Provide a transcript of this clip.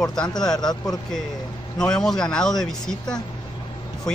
Importante, la verdad, porque no habíamos ganado de visita. Fue